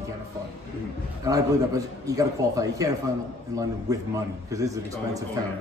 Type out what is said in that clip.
You can't have fun. And I believe that, but you got to qualify. You can't have fun in London with money because it's an expensive town.